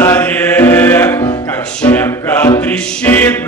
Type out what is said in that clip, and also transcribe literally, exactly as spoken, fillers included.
Орех, как щепка трещит.